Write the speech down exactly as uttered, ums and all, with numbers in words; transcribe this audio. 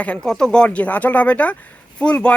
দেখেন কত গর্জিয়াস আঁচলটা হবে এটা ফুল।